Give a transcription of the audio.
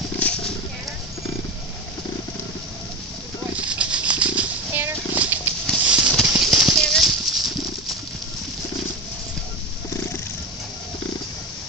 Canter. Good boy. Canter. Canter.